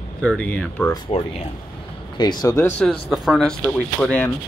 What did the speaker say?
30 amp or a 40 amp. Okay, so this is the furnace that we put in.